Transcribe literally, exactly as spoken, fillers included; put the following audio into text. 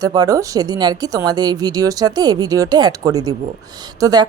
পারো, সেদিন আর কি তোমাদের এই ভিডিওর সাথে এই ভিডিওটা অ্যাড করে দিব। তো দেখো।